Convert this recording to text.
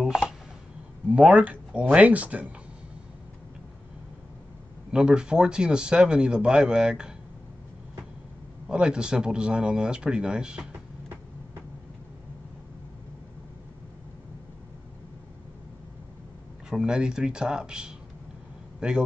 Mark Langston. Numbered 14 of 70, the buyback. I like the simple design on that. That's pretty nice. From 93 Topps. There you go,